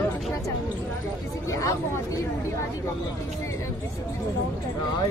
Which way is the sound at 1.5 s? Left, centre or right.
Left.